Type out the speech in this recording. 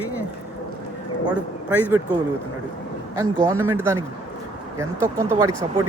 వాడు price పెట్టుకోగలుగుతున్నాడు. And government దానికి ఎంతో కొంత వాడికి సపోర్ట్.